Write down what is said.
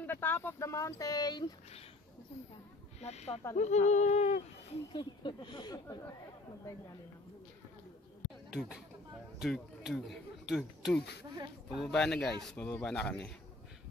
The top of the mountain. Not totally top. Mag-dive na rin ako. Tug, tug, tug, tug, tug. Pababa na guys, pababa na kami.